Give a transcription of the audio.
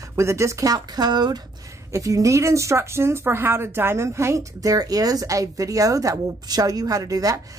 With a discount code. If you need instructions for how to diamond paint, there is a video that will show you how to do that.